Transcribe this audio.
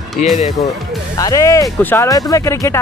ये देखो, अरे कुशाल भाई तुम्हें क्रिकेट।